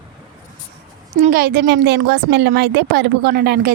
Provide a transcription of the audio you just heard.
ఇంకా అయితే మేము దేనికోసం వెళ్ళామైతే పరుపు కొనడానికి.